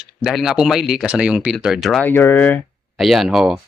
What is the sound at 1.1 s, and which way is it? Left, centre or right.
Speech, centre.